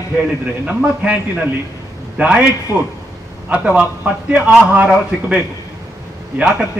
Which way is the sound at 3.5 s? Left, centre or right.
Centre.